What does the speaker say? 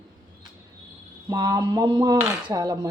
మా అమ్మమ్మ చాలా.